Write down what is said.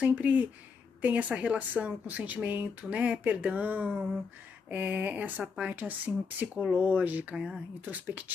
Sempre tem essa relação com o sentimento, né? Perdão, essa parte assim psicológica, né? Introspectiva.